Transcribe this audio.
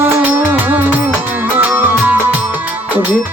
ওরে।